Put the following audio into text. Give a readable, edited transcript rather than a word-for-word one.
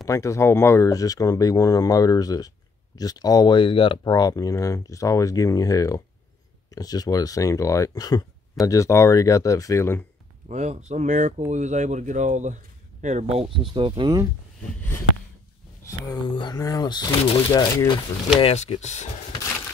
I think this whole motor is just going to be one of the motors that's just always got a problem, you know, just always giving you hell. That's just what it seems like. I just already got that feeling. Well, some miracle we was able to get all the header bolts and stuff in. So now let's see what we got here for gaskets.